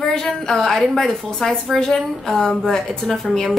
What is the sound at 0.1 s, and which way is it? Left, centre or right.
A woman's voice, centre.